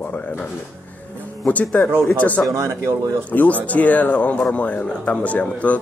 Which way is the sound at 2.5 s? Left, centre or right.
Right.